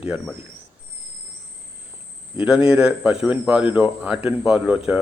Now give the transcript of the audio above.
മതി. ഇലനീര് പശുവിൻ പാലിലോ ആട്ടിൻ പാലിലോ.